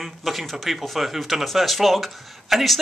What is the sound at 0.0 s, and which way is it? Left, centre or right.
Speech, centre.